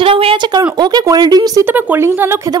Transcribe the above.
হয়ে আছে, কারণ ওকে কোল্ড ড্রিঙ্কস দিতে হবে, কোল্ড ড্রিঙ্কস নাহলেও খেতে।